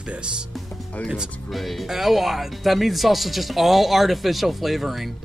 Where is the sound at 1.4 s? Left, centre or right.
Centre.